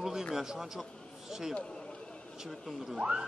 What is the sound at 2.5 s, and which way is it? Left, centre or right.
Speech, centre.